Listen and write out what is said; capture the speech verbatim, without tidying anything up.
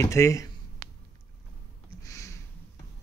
इथे.